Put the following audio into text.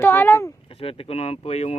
Ito alam. Kaswerte ko naman po yung